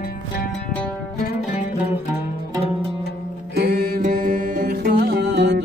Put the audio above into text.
אליך.